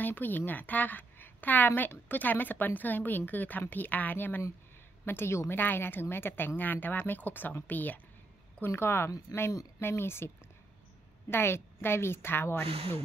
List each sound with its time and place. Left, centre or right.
0.0 s a woman's voice: left